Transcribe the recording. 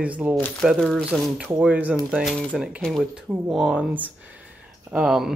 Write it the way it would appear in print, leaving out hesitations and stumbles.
These little feathers and toys and things, and it came with two wands.